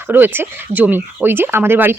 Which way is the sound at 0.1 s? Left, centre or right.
Right.